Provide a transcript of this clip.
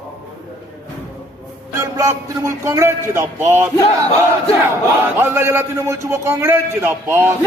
Block Trinamool Congress জিন্দাবাদ। মালদা জেলা তৃণমূল যুব কংগ্রেস জিন্দাবাদ।